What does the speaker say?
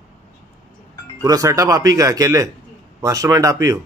पूरा सेटअप आप ही का है, अकेले मास्टरमाइंड आप ही हो।